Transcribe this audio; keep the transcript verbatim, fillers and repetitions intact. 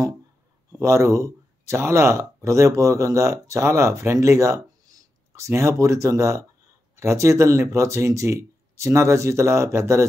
వారు చాలా హృదయపూర్వకంగా, చాలా ఫ్రెండ్లీగా, స్నేహపూరితంగా రచయితల్ని ప్రోత్సహించి చిన్న రచయితల, పెద్ద రచయితల.